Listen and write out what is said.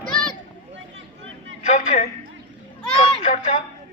চলছে শরীর চর্চা।